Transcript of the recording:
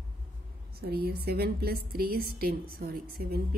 Sorry, here 7 plus 3 is 10. Sorry, 7.